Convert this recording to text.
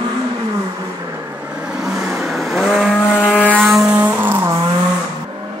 (no speech)